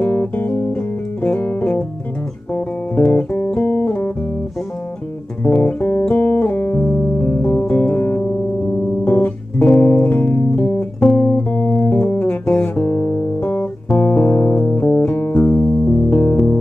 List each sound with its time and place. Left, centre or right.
0.0 s music: left
3.1 s music: left
5.6 s music: left
11.1 s guitar: left
13.9 s music: left